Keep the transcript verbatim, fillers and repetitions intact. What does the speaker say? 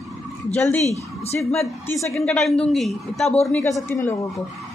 जल्दी, सिर्फ मैं तीस सेकंड का टाइम दूंगी, इतना बोर नहीं कर सकती मैं लोगों को।